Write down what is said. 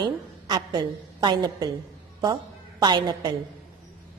Apple, pineapple, P, pineapple.